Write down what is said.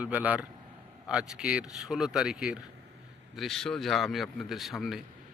বেলার আজকের 16 তারিখের দৃশ্য, যা আমি আপনাদের সামনে।